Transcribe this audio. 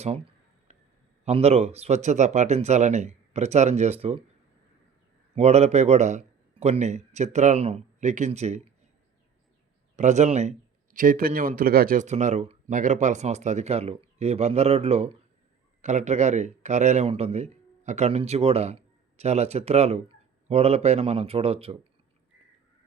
అందరూ స్వచ్ఛత పాటించాలని ప్రచారం చేస్తూ గోడలపై కూడా కొన్ని చిత్రాలను లిఖించి ప్రజల్ని చైతన్యవంతులుగా చేస్తున్నారు నగరపాలక సంస్థ అధికారులు. ఈ బందర్ రోడ్లో కలెక్టర్ గారి కార్యాలయం ఉంటుంది. అక్కడ నుంచి కూడా చాలా చిత్రాలు గోడలపైన మనం చూడవచ్చు.